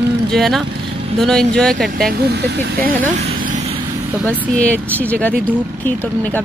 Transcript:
जो है ना दोनों एंजॉय करते हैं, घूमते फिरते हैं ना। तो बस ये अच्छी जगह थी, धूप थी तो हमने कहा।